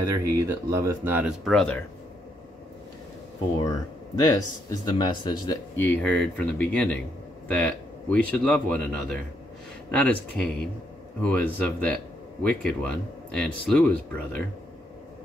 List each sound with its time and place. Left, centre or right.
0.0 s speech: centre
3.6 s speech: centre
5.8 s speech: centre